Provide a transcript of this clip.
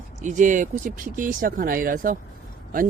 이제 꽃이 피기 시작한 아이라서.